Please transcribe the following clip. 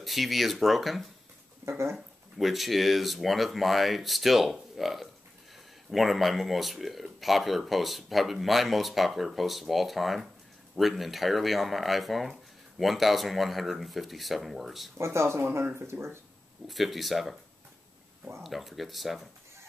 TV is Broken. Okay. Which is one of my, still, one of my most popular posts, probably my most popular post of all time, written entirely on my iPhone, 1,157 words. 1,150 words? 57. Wow. Don't forget the 7.